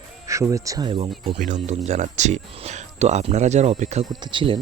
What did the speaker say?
শুভেচ্ছা এবং অভিনন্দন জানাচ্ছি। তো আপনারা যারা অপেক্ষা করতেছিলেন।